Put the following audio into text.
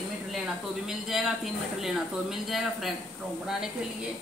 Metre लेना तो भी मिल जाएगा, 3 मीटर लेना तो मिल जाएगा फ्रॉक बनाने के लिए।